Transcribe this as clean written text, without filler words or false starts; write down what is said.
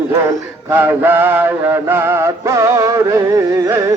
খাজায় না করে।